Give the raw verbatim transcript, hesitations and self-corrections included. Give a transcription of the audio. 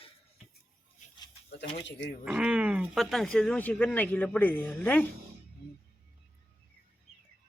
પતંગ ઓછી કરવી પડશે. હમ પતંગ છે ઊંચી કરી નાખી એટલે પડી રહી નહીં.